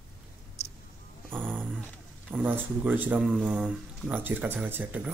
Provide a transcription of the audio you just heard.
আমরা শুরু করেছিলাম রাঁচির কাছাকাছি একটা গ্রাম।